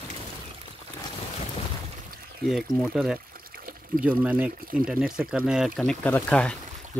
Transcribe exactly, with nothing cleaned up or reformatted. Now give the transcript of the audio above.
ये एक मोटर है जो मैंने इंटरनेट से करने कनेक्ट कर रखा है।